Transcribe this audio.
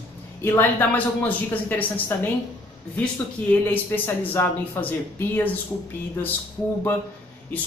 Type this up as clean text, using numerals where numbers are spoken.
E lá ele dá mais algumas dicas interessantes também, visto que ele é especializado em fazer pias esculpidas, cuba,